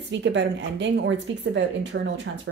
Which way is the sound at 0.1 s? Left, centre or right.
Right.